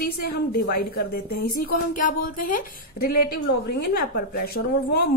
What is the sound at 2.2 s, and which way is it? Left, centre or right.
Speech, left.